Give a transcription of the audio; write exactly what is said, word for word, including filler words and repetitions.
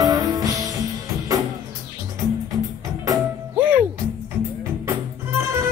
Woo!